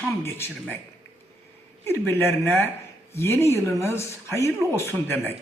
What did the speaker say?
Geçirmek. Birbirlerine yeni yılınız hayırlı olsun demek.